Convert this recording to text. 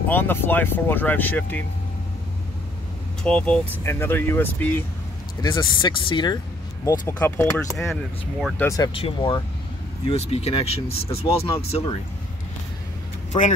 On the fly four-wheel drive shifting, 12 volts, another USB. It is a six-seater, multiple cup holders, and it's more, does have two more USB connections, as well as an auxiliary. For